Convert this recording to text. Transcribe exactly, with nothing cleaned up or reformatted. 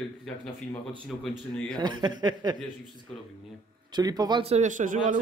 Jak na filmach odcinał kończyny, jechał, wiesz, i wszystko robił, nie? Czyli po walce jeszcze żył, ale